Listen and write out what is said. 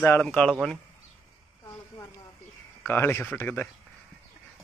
दाल में कालो कोनी? कालो तुम्हारा बाप ही। काली पटक दे।